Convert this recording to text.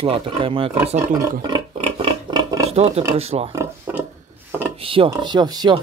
Такая моя красотулька. Что ты пришла? Все, все, все.